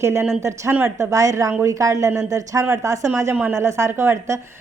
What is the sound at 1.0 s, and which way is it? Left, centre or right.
Speech, right.